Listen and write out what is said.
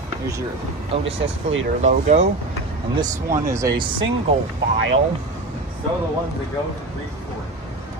Here's your Otis Escalator logo. And this one is a single file. So the ones that go 340.